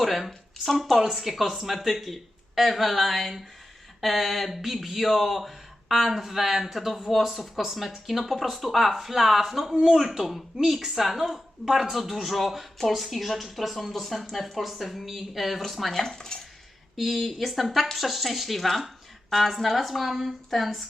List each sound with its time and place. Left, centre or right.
0.0 s speech: centre
16.1 s cutlery: centre
17.0 s speech: centre